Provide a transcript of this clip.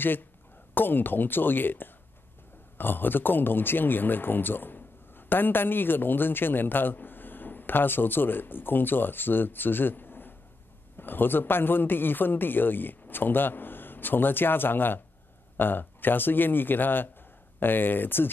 些共同作业啊，或者共同经营的工作。单单一个农村青年，他所做的工作只是或者半分地一分地而已。从他家长啊，假设愿意给他，自己。